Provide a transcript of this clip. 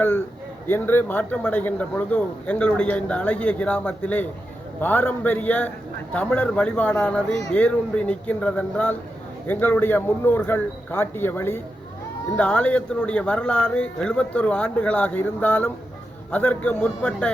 என்று மாற்றமடைகின்ற பொழுது எங்களுடைய இந்த அழகிய கிராமத்திலே பாரம்பரிய தமிழர் வழிபாடானது வேரூன்றி நிற்கின்றதென்றால் எங்களுடைய முன்னோர்கள் காட்டிய வழி. இந்த ஆலயத்தினுடைய வரலாறு 71 ஆண்டுகளாக இருந்தாலும் அதற்கு முற்பட்ட